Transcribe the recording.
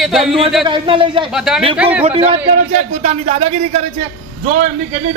ઘરનું હોય તો કઈ રીતના લઈ જાય? બિલકુલ ખોટી વાત કરે છે, પોતાની દાદાગીરી કરે છે. જો એમની કેટલી.